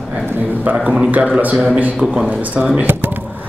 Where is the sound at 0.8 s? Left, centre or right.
Centre.